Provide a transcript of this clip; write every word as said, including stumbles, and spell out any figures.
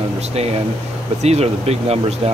Understand, but these are the big numbers down.